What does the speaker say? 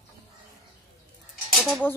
কোথায় বসবো?